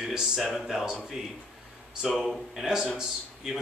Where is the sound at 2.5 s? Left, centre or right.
Centre.